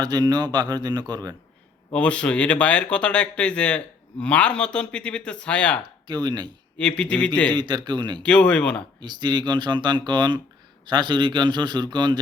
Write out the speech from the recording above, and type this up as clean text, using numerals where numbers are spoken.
জন্য, বাপের জন্য করবেন। অবশ্যই এটা ভাইয়ের কথাটা একটাই যে মার মতন পৃথিবীতে ছায়া কেউই নেই। এই পৃথিবীতে আর কেউ নেই, কেউ হইব না। স্ত্রী কোন, সন্তান কোন, শাশুড়ি কোন, শ্বশুর কোন।